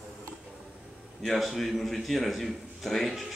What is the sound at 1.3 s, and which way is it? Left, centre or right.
Speech, centre.